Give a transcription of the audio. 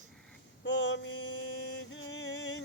Амінь.